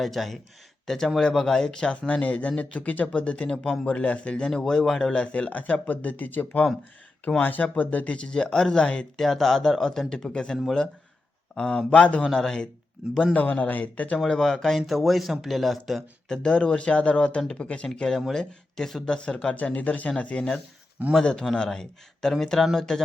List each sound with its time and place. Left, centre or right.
0.0 s speech: centre
4.5 s speech: centre
9.1 s speech: centre; by 12.2 s left
12.2 s speech: centre
13.3 s speech: left
14.3 s speech: centre
16.3 s speech: centre
18.3 s speech: centre
19.5 s speech: left
21.0 s a man's voice: right
21.5 s speech: centre